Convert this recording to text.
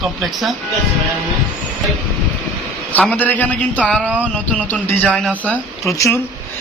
কমপ্লেক্সে। আমাদের এখানে কিন্তু আরো নতুন নতুন ডিজাইন আছে প্রচুর।